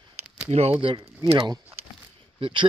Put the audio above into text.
You know, that trip.